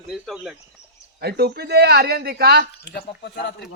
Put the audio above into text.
Best of लक. आणि टोपी दे आर्यन, दे का. तुझ्या पप्पाचा रात्री.